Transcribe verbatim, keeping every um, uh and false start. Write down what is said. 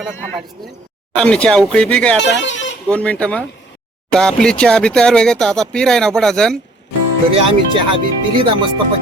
थांबाडीस नाही. आमनी चहा उकळी बी गई आता दोन मिनिटं मग. तर आपली चहा बी तयार होई गई. तर आता पी राही ना बडा जण. तरी आम्ही चहा बी पिली दा मस्त.